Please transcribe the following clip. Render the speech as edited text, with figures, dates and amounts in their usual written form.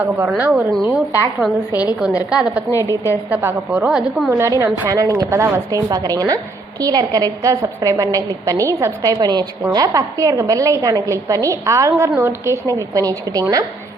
பார்க்க போகிறோம்னா ஒரு நியூ டிராக்டர் வந்து சேலுக்கு வந்திருக்கு. அதை பற்றின டீட்டெயில்ஸ் தான் பார்க்க போகிறோம். அதுக்கு முன்னாடி நம்ம சேனல் நீங்கள் இப்போ தான் ஃபஸ்ட் டைம் பார்க்குறீங்கன்னா கீழே இருக்க red colour subscribe பட்டனை கிளிக் பண்ணி சப்ஸ்கிரைப் பண்ணி வச்சுக்கோங்க. பக்கத்தில் இருக்க பெல் ஐக்கானை கிளிக் பண்ணி ஆளுங்கிற நோட்டிஃபிகேஷனை கிளிக் பண்ணி வச்சுக்கிட்டிங்கன்னா.